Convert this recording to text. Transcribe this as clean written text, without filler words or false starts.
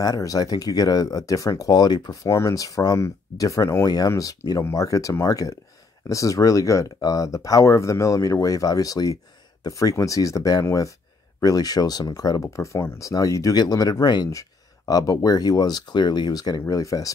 Matters. I think you get a different quality performance from different OEMs, you know, market to market. And this is really good. The power of the millimeter wave, obviously, the frequencies, the bandwidth, really shows some incredible performance. Now, you do get limited range, but where he was, clearly he was getting really fast.